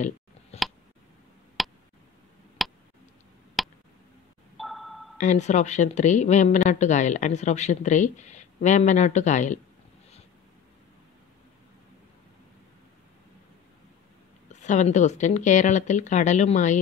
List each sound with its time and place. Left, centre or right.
1.6 s a sound: centre
5.1 s speech: left
14.5 s speech: left